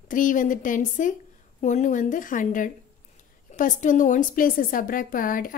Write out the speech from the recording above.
3 வந்து டென்ஸு, 1 வந்து 100. ஃபஸ்ட்டு வந்து ஒன்ஸ் பிளேஸை சப்ராக்ட்.